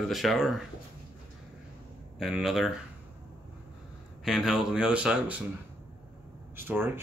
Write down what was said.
Of the shower, and another handheld on the other side with some storage.